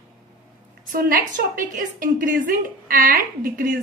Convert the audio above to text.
So next topic is increasing and decreasing.